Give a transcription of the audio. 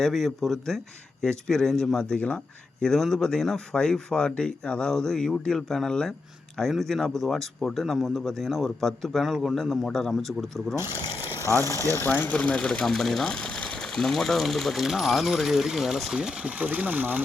தேவையை பொறுத்து HP range மாற்றிக்கலாம். இது வந்து பார்த்திங்கன்னா 540, அதாவது யூடிஎல் பேனலில் 540 வாட்ஸ் போட்டு நம்ம வந்து பார்த்திங்கன்னா ஒரு 10 பேனல் கொண்டு இந்த மோட்டார் அமைச்சு கொடுத்துருக்குறோம். ஆதித்யா கோயம்புத்தூர் மேக்கடு கம்பெனி தான். இந்த மோட்டார் வந்து பார்த்திங்கன்னா 600 அடி வரைக்கும் வேலை செய்யும். இப்போதைக்கு நம்ம 400.